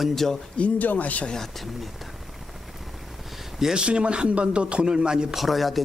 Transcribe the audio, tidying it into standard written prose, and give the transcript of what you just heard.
먼저 인정하셔야 됩니다. 예수님은 한 번도 돈을 많이 벌어야